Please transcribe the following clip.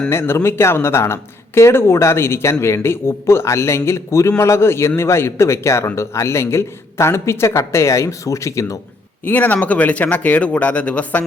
തന്നെ നിർമ്മിക്കാവുന്നതാണ്. കേടുകൂടാതെ ഇരിക്കാൻ വേണ്ടി ഉപ്പ് അല്ലെങ്കിൽ കുരുമുളക് എന്നിവ ഇട്ട് വെക്കാറുണ്ട്. അല്ലെങ്കിൽ തണുപ്പിച്ച കട്ടയായും സൂക്ഷിക്കുന്നു. ഇങ്ങനെ നമുക്ക് വെളിച്ചെണ്ണ കേടുകൂടാതെ ദിവസങ്ങൾ.